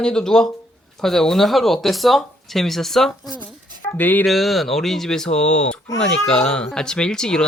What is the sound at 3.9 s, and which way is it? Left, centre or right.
Speech, left.